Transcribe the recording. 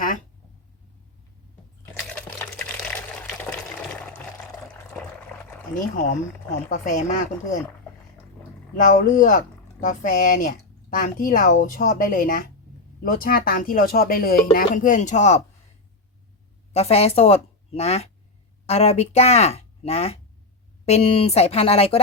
อันนี้หอมหอมกาแฟมากเพื่อนๆ เราเลือกกาแฟเนี่ยตามที่เราชอบได้เลยนะ รสชาติตามที่เราชอบได้เลยนะ เพื่อนๆชอบ กาแฟสดนะ อาราบิก้านะ เป็นสายพันธุ์อะไรก็ได้